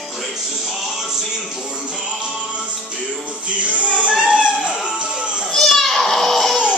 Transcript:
Breaks his heart seeing foreign cars filled with fuel.